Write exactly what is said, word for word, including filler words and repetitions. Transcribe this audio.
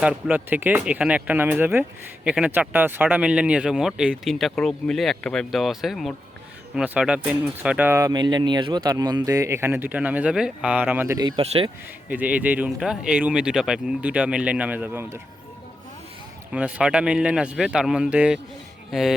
Circular থেকে এখানে একটা নামে যাবে, এখানে চারটা ছয়টা মেন লাইন নিয়ে আসবে মোট। এই তিনটা ক্রোপ মিলে একটা পাইপ দেওয়া আছে। মোট আমরা ছয়টা পেন ছয়টা মেন লাইন নিয়ে আসবো, তার মধ্যে এখানে দুইটা নামে যাবে। আর আমাদের এই পাশে এই যে এই যে রুমটা, এই রুমে দুইটা পাইপ, দুইটা মেন লাইন নামে যাবে। আমাদের আমাদের ছয়টা মেন লাইন আসবে, তার মধ্যে।